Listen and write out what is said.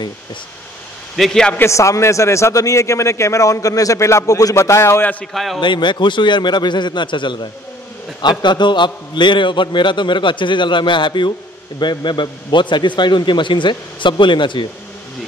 Yes. देखिए आपके सामने सर, ऐसा तो नहीं है कि मैंने कैमरा ऑन करने से पहले आपको कुछ बताया हो या सिखाया हो। नहीं, मैं खुश हूँ यार, मेरा बिजनेस इतना अच्छा चल रहा है। आपका तो आप ले रहे हो, बट मेरा तो मेरे को अच्छे से चल रहा है। मैं हैप्पी हूँ, मैं बहुत सेटिस्फाइड हूँ उनकी मशीन से। सबको लेना चाहिए। जी।